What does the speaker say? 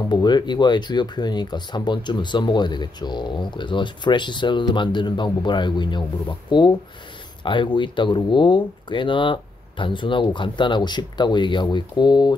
방법을 이과의 주요 표현이니까 3번쯤은 써먹어야 되겠죠. 그래서 fresh 샐러드 만드는 방법을 알고 있냐고 물어봤고 알고 있다 그러고 꽤나 단순하고 간단하고 쉽다고 얘기하고 있고.